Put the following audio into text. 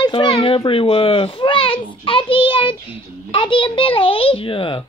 Going everywhere. Friends, Eddie and Billy. Yeah.